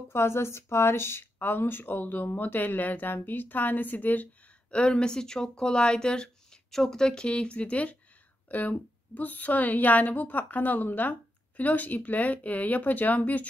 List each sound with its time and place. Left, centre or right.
0.1 s speech: left
4.6 s a woman's voice: centre